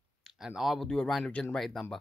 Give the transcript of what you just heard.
And I will do a random generated number.